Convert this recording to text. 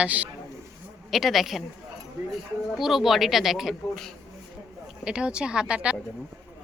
এটা দেখেন, পুরো বডিটা দেখেন। এটা হচ্ছে হাতাটা।